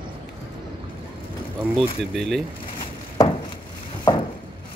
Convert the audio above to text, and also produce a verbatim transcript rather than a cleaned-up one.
Bambote ebele.